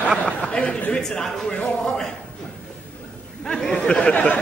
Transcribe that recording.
Hey, we can do it tonight, we're going home, aren't we?